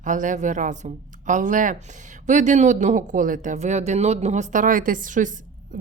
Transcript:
Але ви разом. Але ви один одного колите, ви один одного стараєтесь щось.